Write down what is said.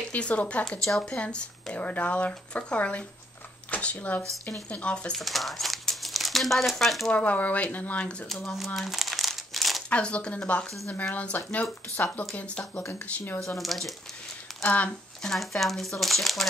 These little pack of gel pens, they were $1 for Carly. She loves anything office supplies. Then by the front door while we were waiting in line, because it was a long line, I was looking in the boxes and Marilyn's like, nope, stop looking, stop looking, because she knew I was on a budget. And I found these little chipboard.